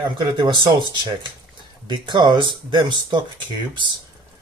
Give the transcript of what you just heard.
I'm going to do a salt check because them stock cubes